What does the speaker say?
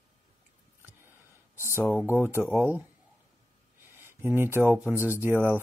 So go to all. You need to open this DLL